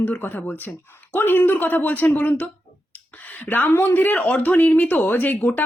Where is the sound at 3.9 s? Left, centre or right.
Left.